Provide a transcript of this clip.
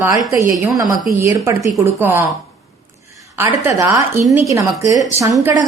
வாழ்க்கையையும் நமக்கு ஏற்படுத்தி கொடுக்கும். அடுத்ததா இன்னைக்கு நமக்கு சங்கடஹர